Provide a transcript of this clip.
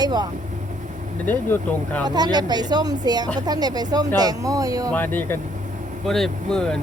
บ่ เดี๋ยวนี้อยู่ตรงข้าม บ่ท่านได้ไปส้มเสียงบ่ท่านได้ไปส้มแตงโมอยู่ ว่านี่กันบ่ได้เมื่อ